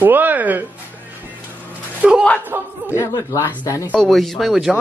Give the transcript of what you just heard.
What? What the? Yeah, look, last standing. Oh, wait, he's playing with John.